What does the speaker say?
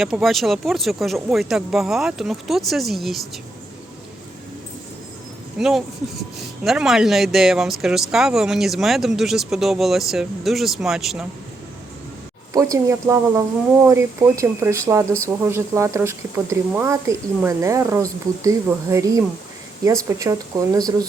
Я побачила порцію, кажу: "Ой, так багато, ну хто це з'їсть?" Ну, нормальна ідея, вам скажу, з кавою, мені з медом дуже сподобалося, дуже смачно. Потім я плавала в морі, потім прийшла до свого житла трошки подрімати, і мене розбудив грім. Я спочатку не зрозуміла.